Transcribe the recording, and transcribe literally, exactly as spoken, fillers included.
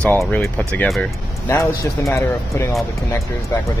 It's all really put together. Now it's just a matter of putting all the connectors back where they